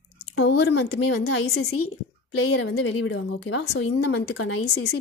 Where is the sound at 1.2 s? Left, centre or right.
Left.